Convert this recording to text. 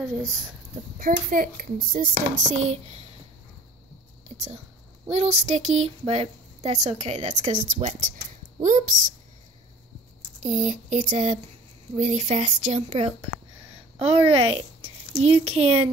That is the perfect consistency. It's a little sticky, but that's okay. That's because it's wet. Whoops. It's a really fast jump rope. Alright, you can